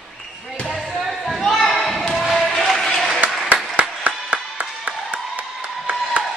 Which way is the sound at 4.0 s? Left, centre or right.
Right.